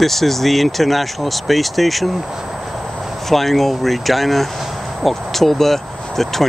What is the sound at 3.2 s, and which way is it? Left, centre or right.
Speech, centre.